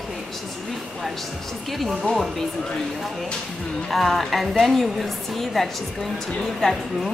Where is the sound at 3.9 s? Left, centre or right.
Centre.